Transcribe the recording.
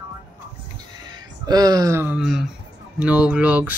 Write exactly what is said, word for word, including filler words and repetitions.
Um, no vlogs.